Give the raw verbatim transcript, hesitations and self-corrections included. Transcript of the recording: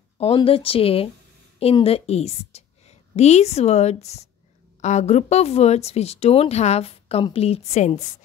On the chair, in the east. These words are group of words which don't have complete sense.